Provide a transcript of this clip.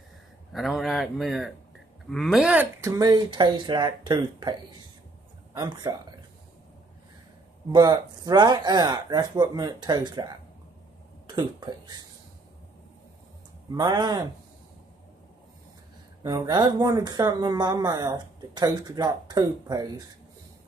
I don't like mint. Mint to me tastes like toothpaste. I'm sorry. But flat out, that's what mint tastes like. Toothpaste. Mine. Now, if I wanted something in my mouth that tasted like toothpaste,